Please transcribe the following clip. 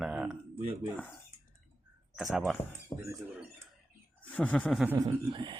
Na Buyag, buyag. Kasama. Dili siguro.